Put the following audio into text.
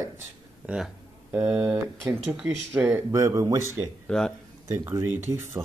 Yeah. Kentucky Straight Bourbon Whiskey. Right. The greedy fuck.